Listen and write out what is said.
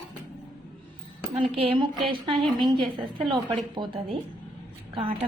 మనకి ఏ ముక్క వేసినా హెమ్మింగ్ చేసేస్తే లోపలికి పోతుంది. కాటన్.